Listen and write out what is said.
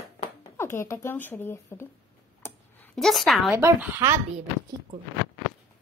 ওকে, এটাকে আমি সরিয়ে ফেলি। জাস্ট now এবার ভাবি এবার কি করবো।